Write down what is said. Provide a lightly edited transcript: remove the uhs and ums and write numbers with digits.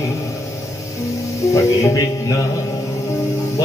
Pag-ibig na.